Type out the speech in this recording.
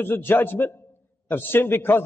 Of judgment of sin because